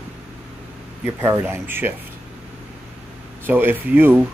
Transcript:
Your paradigm shift. So if you